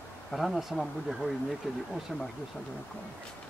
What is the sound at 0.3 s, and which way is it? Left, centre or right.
Speech, centre.